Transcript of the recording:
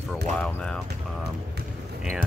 For a while now, and.